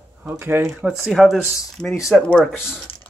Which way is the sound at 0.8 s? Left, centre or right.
Centre.